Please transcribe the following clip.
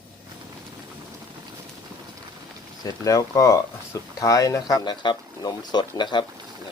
เสร็จแล้วก็สุดท้ายนะครับนมสดนะครับ